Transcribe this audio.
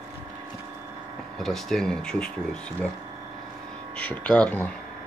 Растения чувствуют себя шикарно.